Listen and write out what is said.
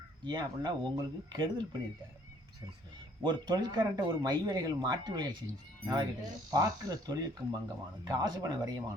ஏன் அப்படின்னா உங்களுக்கு கெடுதல் பண்ணியிருக்காங்க. சரி சரி. ஒரு தொழிற்காரன்ட்ட ஒரு மை வேலைகள் மாற்று வேலைகள் செஞ்சு நல்லா கேட்டுங்க. பார்க்குற தொழிலுக்கும் பங்கமான காசு பணம் விரயமான.